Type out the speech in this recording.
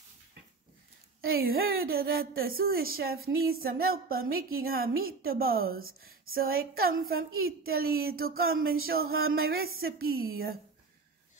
I heard that the sous chef needs some help making her meatballs, so I come from Italy to come and show her my recipe.